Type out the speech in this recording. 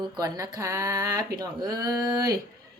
ก่อนนะคะ พี่น้องเอ้ย